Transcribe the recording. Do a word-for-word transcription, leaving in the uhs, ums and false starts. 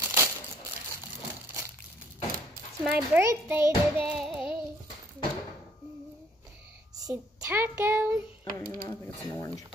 It's my birthday today. See taco. I don't even know. I think it's an orange.